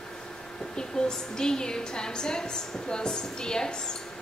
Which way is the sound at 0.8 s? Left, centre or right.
Centre.